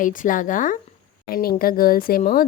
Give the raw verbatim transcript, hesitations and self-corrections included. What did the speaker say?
Lights లాగా. And ఇంకా girls ఏమో.